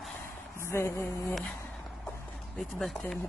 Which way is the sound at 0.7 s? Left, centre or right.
Left.